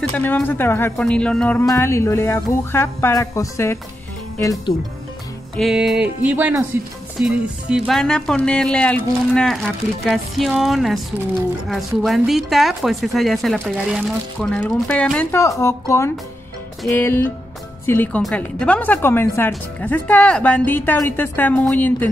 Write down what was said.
También vamos a trabajar con hilo normal, hilo de aguja para coser el tul. Y bueno, si van a ponerle alguna aplicación a su bandita, pues esa ya se la pegaríamos con algún pegamento o con el silicón caliente. Vamos a comenzar, chicas. Esta bandita ahorita está muy en